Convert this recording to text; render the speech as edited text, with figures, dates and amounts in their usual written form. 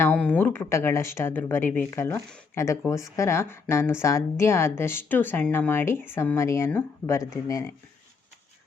ನಾವು 3 ಪುಟಗಳಷ್ಟಾದರೂ ಬರಿಬೇಕಲ್ವ, ಅದಕ್ಕೋಸ್ಕರ ನಾನು ಸಾಧ್ಯ ಆದಷ್ಟು ಸಣ್ಣ ಮಾಡಿ ಸಮ್ಮರಿಯನ್ನು ಬರೆದಿದ್ದೇನೆ.